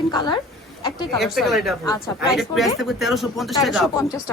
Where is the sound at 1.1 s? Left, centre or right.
Centre.